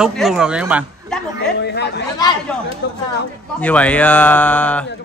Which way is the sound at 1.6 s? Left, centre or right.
Left.